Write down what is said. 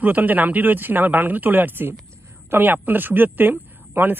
পুরাতন যে নামটি রয়েছে সেই নামের বানান কিন্তু চলে আসছে। তো আমি আপনাদের সুবিধার্থে অন